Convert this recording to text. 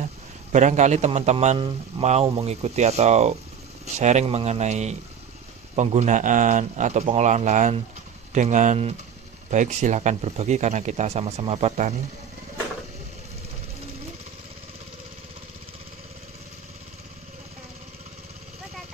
Barangkali teman-teman mau mengikuti atau sharing mengenai penggunaan atau pengolahan lahan dengan baik, silahkan berbagi karena kita sama-sama petani.